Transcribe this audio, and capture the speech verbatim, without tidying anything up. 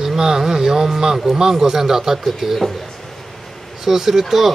にまん、よんまん、ごまんごせんでアタックって言えるんだよ。そうすると。